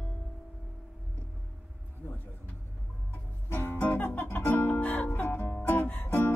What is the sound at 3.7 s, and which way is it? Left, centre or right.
Music, left.